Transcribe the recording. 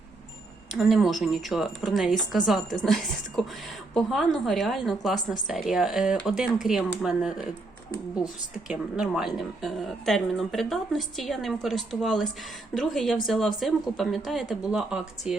Не можу нічого про неї сказати, знаєте, такого поганого, реально класна серія. Один крем в мене був з таким нормальним терміном придатності, я ним користувалась. Другий я взяла взимку, пам'ятаєте, була акція.